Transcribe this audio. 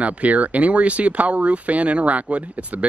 Up here, anywhere you see a power roof fan in a Rockwood, it's the big